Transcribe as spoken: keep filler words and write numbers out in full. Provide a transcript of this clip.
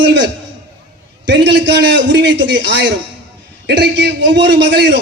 முதல்வர் பெண்களுக்கான உரிமை தொகை ஆயிரம். இன்றைக்கு ஒவ்வொரு மகளிரும்.